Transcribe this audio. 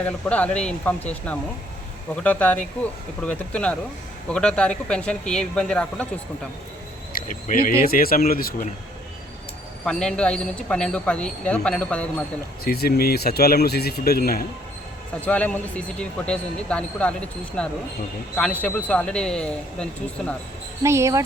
కూడా already inform చేసినాము. 1వ తారీఖు ఇప్పుడు వెతుకుతున్నారు. 1వ తారీఖు పెన్షన్కి ఏ ఇబ్బంది రాకుండా చూసుకుంటాము. ఏ సమయంలో తీసుకుపోయినాడు? 12:05 నుంచి 12:10 లేదా 12:15 మధ్యలో. మీ సచివాలయంలో సీసీ ఫుటేజ్ ఉన్నాయా? సచివాలయం ముందు సీసీటీవీ ఫుటేజ్ ఉంది, దానికి కూడా ఆల్రెడీ చూసినారు. Okay. Constables already దాన్ని చూస్తున్నారు. నా ఏ వార్డ్?